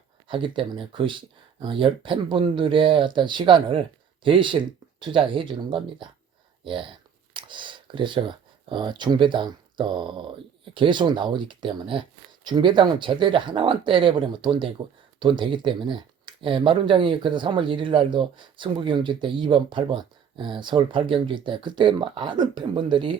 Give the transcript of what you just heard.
하기 때문에 그 팬분들의 어떤 시간을 대신 투자해 주는 겁니다. 예. 그래서 중배당 또 계속 나오기 때문에 중배당은 제대로 하나만 때려버리면 돈 되기 때문에 예, 마룬장이 그래도 3월 1일 날도 승부경주 때 2번, 8번 서울 8경주 때 그때 많은 팬분들이